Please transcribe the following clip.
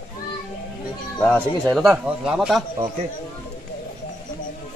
Ah, sige, saylo ta. Oh, salamat ha. Okay.